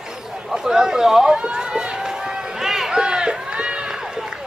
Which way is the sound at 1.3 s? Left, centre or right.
Right.